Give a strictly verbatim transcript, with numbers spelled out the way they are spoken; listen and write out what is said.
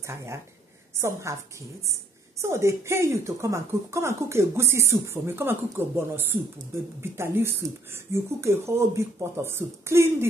Tired. Some have kids. So they pay you to come and cook. Come and cook egusi soup for me. Come and cook ogbono soup, bitter leaf soup. You cook a whole big pot of soup. Clean the